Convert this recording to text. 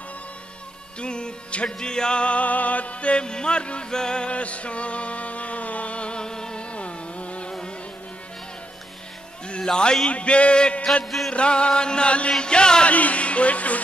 तू छड़िया ते मर वैसां। लाई बेकदरां नाल यारी ओए।